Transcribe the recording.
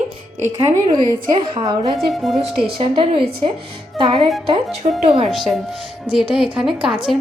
এখানে রয়েছে হাওড়া যে পুরো স্টেশনটা রয়েছে তার একটা ছোট্ট ভার্সন, যেটা এখানে কাঁচের।